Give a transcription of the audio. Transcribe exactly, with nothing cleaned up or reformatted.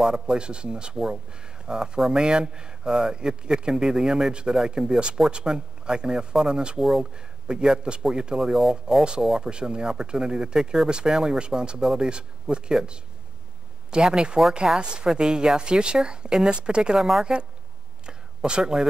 Lot of places in this world. Uh, for a man, uh, it, it can be the image that I can be a sportsman, I can have fun in this world, but yet the sport utility also offers him the opportunity to take care of his family responsibilities with kids. Do you have any forecasts for the uh, future in this particular market? Well, certainly.